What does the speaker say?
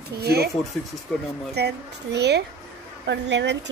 046 उसका number. 10th लिए और 11th।